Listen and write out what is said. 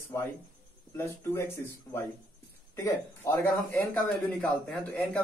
Y plus 2xy, ठीक है। और अगर हम n का वैल्यू निकालते हैं तो n का